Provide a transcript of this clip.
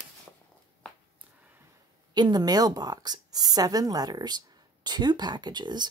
In the mailbox, 7 letters, 2 packages,